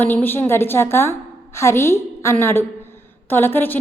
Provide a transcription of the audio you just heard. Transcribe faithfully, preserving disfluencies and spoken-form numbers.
నిమిషం గడిచాక హరి అన్నాడు. తొలకరి.